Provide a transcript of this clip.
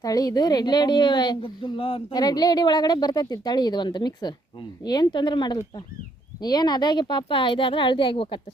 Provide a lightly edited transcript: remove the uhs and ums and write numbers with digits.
ತಳಿ ಇದು red lady. ಹಂಗದ್ದಿಲ್ಲ ಅಂತ. ರೆಡ್ ಲೇಡಿ ಒಳಗಡೆ ಬರ್ತೈತಿ ತಳಿ ಇದು ಒಂದು ಮಿಕ್ಸ್. ಏನು ತೊಂದರೆ ಮಾಡಲ್ಲಪ್ಪ. ಏನು ಅದಾಗಿ ಪಾಪ ಇದಾದ್ರೆ ಹಳದಿ ಆಗಿ ಹೋಗತ್ತೆ.